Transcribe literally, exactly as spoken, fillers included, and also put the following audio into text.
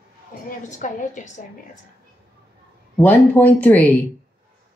Yəni ruçka ilə göstərməyəcəm. one point three.